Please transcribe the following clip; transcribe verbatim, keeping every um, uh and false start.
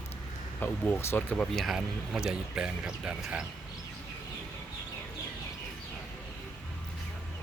พระอุโบสถกับพระวิหารนอกจากอิฐแปลงครับด้านข้าง